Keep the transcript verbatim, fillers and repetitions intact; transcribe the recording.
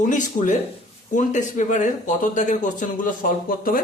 কোন স্কুলে কোন টেস্ট পেপারের কত দাগের কোশ্চেনগুলো সলভ করতে হবে।